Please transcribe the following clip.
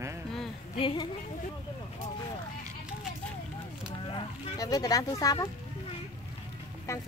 តែវាទៅដល់ទូរស័ព្ទ។